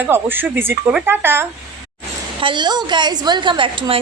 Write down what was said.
অবশ্যই ভিজিট করবে। Tata. Hello guys, welcome back to my